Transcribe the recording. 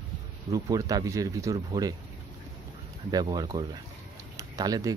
রূপোর তাবিজের ভিতর ভরে ব্যবহার করবে। তাহলে।